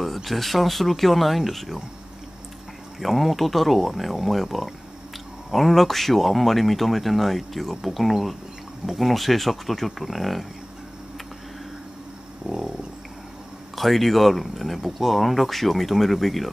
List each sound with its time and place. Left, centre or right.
0.0 s speech: centre
3.0 s speech: centre
12.4 s a sound: right
13.7 s speech: centre